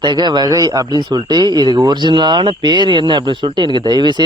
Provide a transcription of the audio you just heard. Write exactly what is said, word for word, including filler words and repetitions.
தெகை வகை அப்படின்னு சொல்லிட்டு இதுக்கு ஒரிஜினலான பேர் என்ன அப்படின்னு சொல்லிட்டு எனக்கு தயவு செய்து.